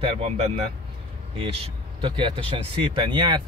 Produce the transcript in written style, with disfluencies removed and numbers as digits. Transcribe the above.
Van benne, és tökéletesen szépen jár.